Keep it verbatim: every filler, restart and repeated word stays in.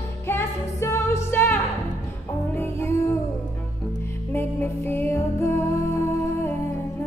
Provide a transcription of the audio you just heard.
Castle so sad, only you make me feel good.